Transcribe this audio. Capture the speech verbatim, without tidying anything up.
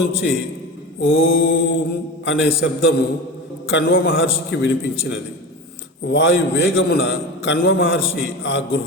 నుంచి ఓం అనే శబ్దము కణ్వ మహర్షికి వినిపించినది. వాయు వేగమున కణ్వ మహర్షి ఆ గృహ.